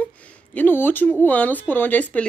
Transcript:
E no último, o ânus, por onde a expelição.